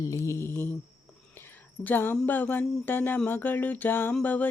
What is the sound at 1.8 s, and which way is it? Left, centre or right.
Speech, left.